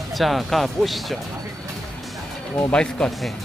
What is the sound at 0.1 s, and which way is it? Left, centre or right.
Speech, centre.